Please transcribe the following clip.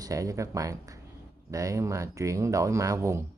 Sẻ cho các bạn để mà chuyển đổi mã vùng.